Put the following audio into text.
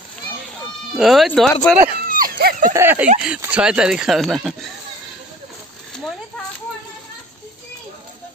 ওই ধরছে রে, 6 তারিখ হবে না। মনে থাকো।